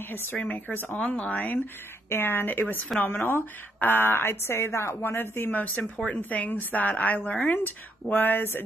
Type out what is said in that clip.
HistoryMakers Online, and it was phenomenal. I'd say that one of the most important things that I learned was